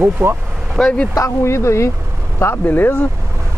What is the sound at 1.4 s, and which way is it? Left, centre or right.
Speech, left.